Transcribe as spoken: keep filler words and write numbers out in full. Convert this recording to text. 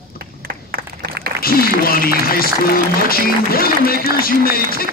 Kewanee High School Marching Boilermakers, you may take